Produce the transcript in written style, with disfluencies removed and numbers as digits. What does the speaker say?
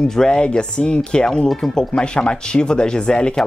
Drag, assim, que é um look um pouco mais chamativo da Gisele, que ela